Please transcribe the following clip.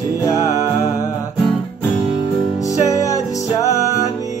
Cheia de charme.